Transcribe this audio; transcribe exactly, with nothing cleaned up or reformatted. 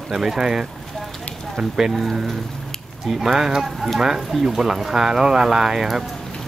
แต่ไม่ใช่ฮะ มันเป็น หิมะครับ หิมะที่อยู่บนหลังคาแล้วละลายอะครับ